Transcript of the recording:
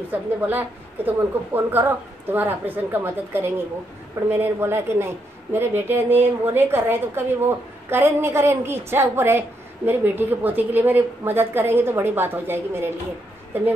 सबने बोला कि तुम उनको फ़ोन करो, तुम्हारा ऑपरेशन का मदद करेंगे वो। पर मैंने बोला कि नहीं, मेरे बेटे ने वो नहीं कर रहे हैं तो कभी वो करें नहीं करें, इनकी इच्छा ऊपर है। मेरी बेटी के पोते के लिए मेरी मदद करेंगे तो बड़ी बात हो जाएगी मेरे लिए। तो मैं।